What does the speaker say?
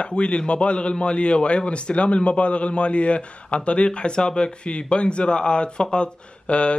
تحويل المبالغ المالية وأيضا استلام المبالغ المالية عن طريق حسابك في بنك زراعات فقط.